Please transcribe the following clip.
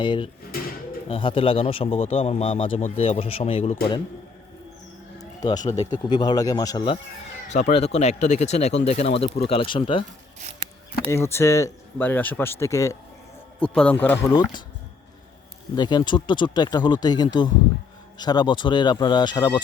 মায়ের হাতে লাগানো সম্ভবত। আমার মা মাঝে মধ্যে অবসর সময় এগুলো করেন। তো আসলে দেখতে খুবই ভালো লাগে মাশাআল্লাহ। তো আপনারা এতক্ষণ একটা দেখেছেন, এখন দেখেন আমাদের পুরো কালেকশনটা। এই হচ্ছে বাড়ির আশেপাশ থেকে উৎপাদন করা হলুদ। দেখেন ছোট্ট ছোট্ট একটা হলুদ থেকে কিন্তু সারা বছরের আপনারা সারা বছর।